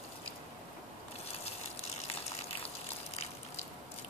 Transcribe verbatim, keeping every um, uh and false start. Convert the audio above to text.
(no speech)